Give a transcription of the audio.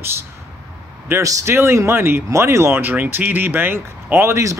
They're stealing money, money laundering, TD Bank, all of these.